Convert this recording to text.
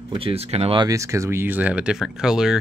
which is kind of obvious because we usually have a different color.